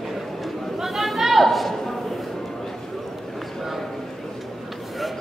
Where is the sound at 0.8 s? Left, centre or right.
Centre.